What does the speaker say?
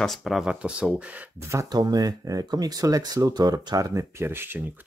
Sprawa to są dwa tomy komiksu Lex Luthor, Czarny Pierścień,